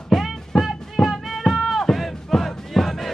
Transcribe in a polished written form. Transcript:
原発やめろ。原発やめ。